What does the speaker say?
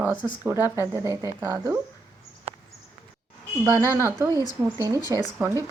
Process కూడా పెద్దదైతే కాదు. బనానాతో ఈ స్మూతీని చేసుకోండి.